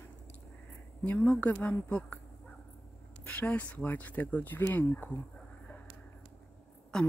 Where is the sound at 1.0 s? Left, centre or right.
Centre.